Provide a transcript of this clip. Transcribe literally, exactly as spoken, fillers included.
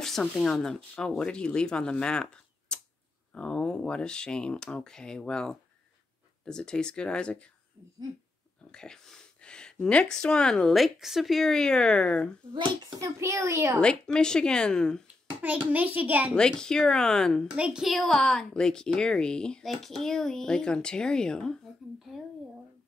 Something on them. Oh, what did he leave on the map? Oh, what a shame. Okay, well, does it taste good, Isaac? Mm-hmm. Okay. Next one, Lake Superior. Lake Superior. Lake Michigan. Lake Michigan. Lake Huron. Lake Huron. Lake Erie. Lake Erie. Lake Ontario. Lake Ontario.